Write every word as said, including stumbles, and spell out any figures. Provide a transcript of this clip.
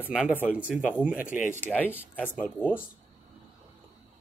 Aufeinanderfolgend sind. Warum, erkläre ich gleich. Erstmal Prost.